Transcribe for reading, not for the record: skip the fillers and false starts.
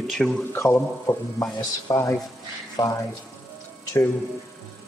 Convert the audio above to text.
2 column, putting minus 5, 5, 2.